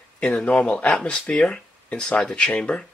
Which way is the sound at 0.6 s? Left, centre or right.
Centre.